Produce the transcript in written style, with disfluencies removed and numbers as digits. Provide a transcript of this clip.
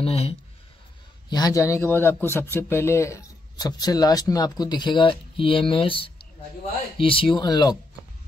है। यहाँ जाने के बाद आपको सबसे पहले सबसे लास्ट में आपको दिखेगा EMS ECU unlock.